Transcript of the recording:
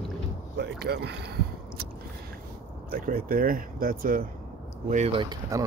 Like right there, that's a way, like, I don't